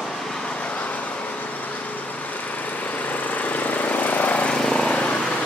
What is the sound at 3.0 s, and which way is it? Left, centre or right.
Lawn mower, left.